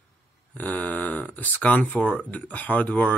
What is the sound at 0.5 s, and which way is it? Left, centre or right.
Speech, left.